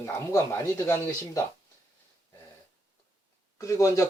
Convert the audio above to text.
나무가 많이 들어가는 것입니다. 그리고 이제